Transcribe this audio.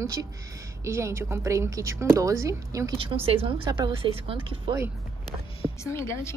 E, gente, eu comprei um kit com 12 e um kit com 6. Vou mostrar pra vocês quanto que foi. Se não me engano, tinha